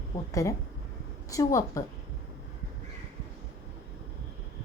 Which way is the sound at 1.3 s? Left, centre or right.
Centre.